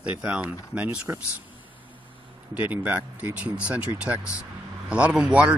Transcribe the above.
They found manuscripts dating back to 18th century texts. A lot of them watered.